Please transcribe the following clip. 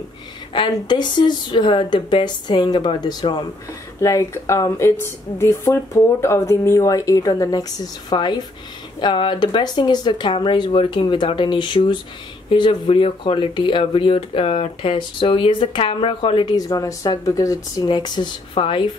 And this is the best thing about this ROM. Like, it's the full port of the MIUI 8 on the Nexus 5. The best thing is the camera is working without any issues. Here's a video quality, video test. So yes, the camera quality is gonna suck because it's the Nexus 5.